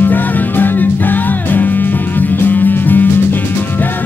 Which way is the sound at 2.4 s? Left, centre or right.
Left.